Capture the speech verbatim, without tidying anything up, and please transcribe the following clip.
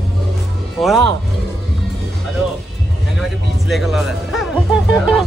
പോണാ? Hello, ഞങ്ങളൊക്കെ ബീച്ചിലേക്കുള്ളതാണ്.